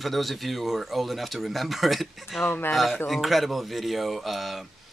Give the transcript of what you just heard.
For those of you who are old enough to remember it. Oh man, I feel old. Incredible video.